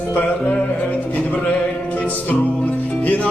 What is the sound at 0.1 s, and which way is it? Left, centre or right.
Music, left.